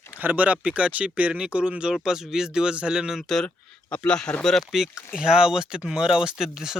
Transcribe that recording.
हरभरा पिकाची पेरणी करून जवळपास 20 दिवस झाल्यानंतर आपला हरभरा पीक ह्या अवस्थेत, मर अवस्थेत दिसत.